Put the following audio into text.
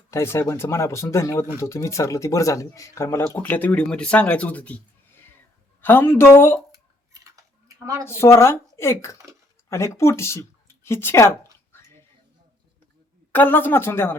ताई साहेबांचं मनापासून धन्यवाद म्हणतो. तुम्ही विचारलं ते बरं झालं, कारण मला कुठल्या तरी व्हिडिओमध्ये सांगायचं होतं ती. हम दो स्वरा एक आणि एक पोटशी, ही चार कल्लाच माचून देणार.